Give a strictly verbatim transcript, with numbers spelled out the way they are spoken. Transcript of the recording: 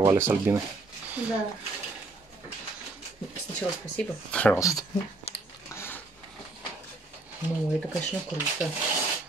С Альбиной. Да. Сначала спасибо. Пожалуйста. Ну, это, конечно, круто.